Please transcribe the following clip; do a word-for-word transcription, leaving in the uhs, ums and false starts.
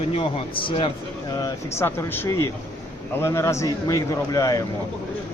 Нього це е, фіксатори шиї, але наразі ми їх доробляємо.